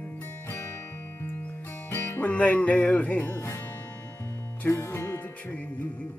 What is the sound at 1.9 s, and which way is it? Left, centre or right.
Music, left.